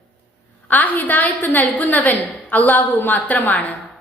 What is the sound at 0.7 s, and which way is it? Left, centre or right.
A woman's voice, left.